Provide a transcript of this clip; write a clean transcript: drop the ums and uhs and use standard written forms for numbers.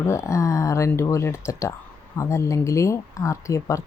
Rent പോലെ എടുത്തിട്ടാണ്. അതല്ലെങ്കിൽ RTA.